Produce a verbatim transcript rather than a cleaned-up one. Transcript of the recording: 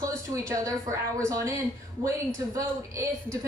Close to each other for hours on end, waiting to vote if depending.